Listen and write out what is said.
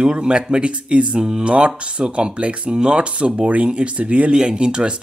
Mathematics is not so complex, not so boring, it's really interesting.